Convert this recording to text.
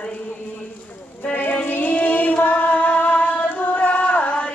Venimos ad adorari.